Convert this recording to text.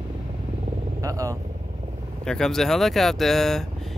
Uh-oh. Here comes a helicopter.